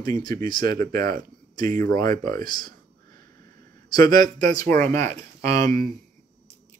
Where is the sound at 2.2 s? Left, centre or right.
Centre.